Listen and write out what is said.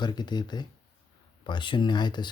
किती येते पहा, 0 आहे तसं.